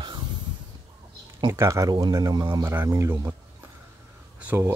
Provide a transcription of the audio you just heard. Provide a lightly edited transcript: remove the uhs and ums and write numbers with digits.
Nagkakaroon na ng mga maraming lumot. So